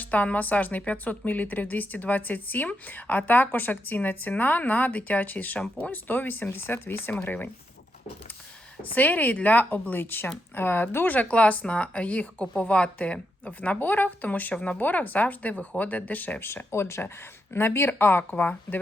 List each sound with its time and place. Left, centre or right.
0.0 s a woman's voice: left
9.0 s a woman's voice: left
14.5 s speech: left
14.8 s a woman's voice: left
16.5 s a woman's voice: left